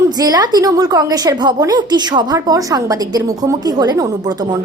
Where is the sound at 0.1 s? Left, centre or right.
Centre.